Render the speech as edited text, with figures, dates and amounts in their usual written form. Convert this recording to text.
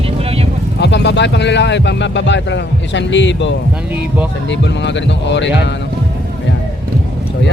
Oh, pambabae, pang lalaki, pambabae talaga. 1,000. 1,000. 1,000 ng mga ganitong ori na ano. Ayan. So, yan.